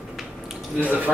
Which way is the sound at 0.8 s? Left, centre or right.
Right.